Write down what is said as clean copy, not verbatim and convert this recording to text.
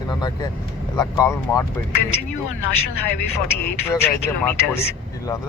ಅನ್ನೋಕ್ಕೆ ಎಲ್ಲ ಕಾಲ್ ಮಾಡಬೇಡಿ. Continue on National Highway 48 for 3 ಉಪಯೋಗ ಇದ್ದರೆ ಮಾಡ್ಕೊಳ್ಳಿ, kilometers. ಇಲ್ಲಾಂದರೆ.